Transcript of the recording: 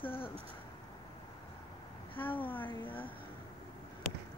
Up? How are ya?